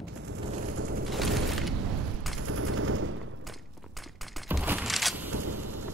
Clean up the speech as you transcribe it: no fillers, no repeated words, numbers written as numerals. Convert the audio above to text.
(no speech)